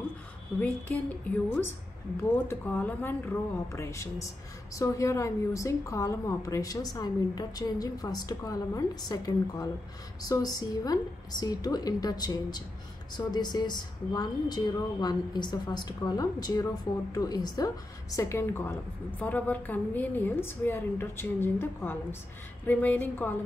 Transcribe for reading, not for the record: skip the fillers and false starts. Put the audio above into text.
We can use both column and row operations. So here I am using column operations. I am interchanging first column and second column. So C1, C2 interchange. So this is 1 0 1 is the first column, 0 4 2 is the second column. For our convenience, we are interchanging the columns. Remaining column.